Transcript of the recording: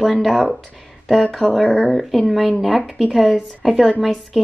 Blend out the color in my neck because I feel like my skin